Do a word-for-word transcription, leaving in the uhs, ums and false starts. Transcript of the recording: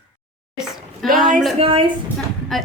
Guys, guys.